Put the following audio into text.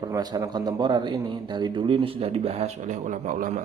Permasalahan kontemporer ini dari dulu ini sudah dibahas oleh ulama-ulama.